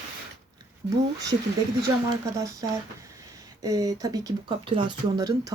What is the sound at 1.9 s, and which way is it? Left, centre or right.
Speech, centre.